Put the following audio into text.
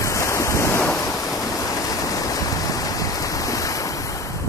(no speech)